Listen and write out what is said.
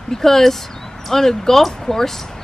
Because on a golf course,